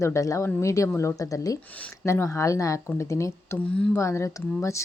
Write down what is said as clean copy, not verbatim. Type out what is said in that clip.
ದೊಡ್ಡಲ್ಲ, ಒಂದು ಮೀಡಿಯಮ್ ಲೋಟದಲ್ಲಿ ನಾನು ಹಾಲನ್ನ ಹಾಕ್ಕೊಂಡಿದ್ದೀನಿ. ತುಂಬ ಅಂದರೆ ತುಂಬ.